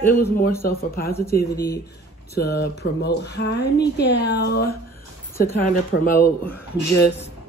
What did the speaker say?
It was more so for positivity, to promote, hi Miguel, to kind of promote just